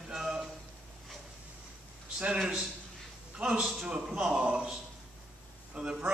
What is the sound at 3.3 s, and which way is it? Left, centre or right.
Speech, right.